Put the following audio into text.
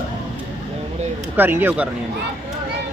உட்காரு, இங்கே உட்காரு நீ வந்து.